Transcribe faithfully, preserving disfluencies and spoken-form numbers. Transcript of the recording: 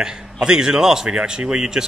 I think it was in the last video actually where you just